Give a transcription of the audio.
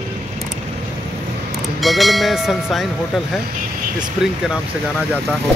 बगल में sunshine hotel है, स्प्रिंग के नाम से जाना जाता है।